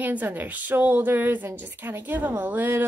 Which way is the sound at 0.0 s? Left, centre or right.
Right.